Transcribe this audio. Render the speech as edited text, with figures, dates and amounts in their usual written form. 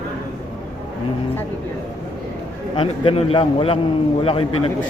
Sabi niya. Ano, ganun lang, wala kayong pinag.